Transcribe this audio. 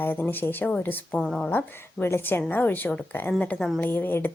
ആയതിനു ശേഷം ഒരു സ്പൂണോളം വെളിച്ചെണ്ണ ഒഴിച്ചു കൊടുക്കുക. എന്നിട്ട് നമ്മൾ ഈ എടുത്ത്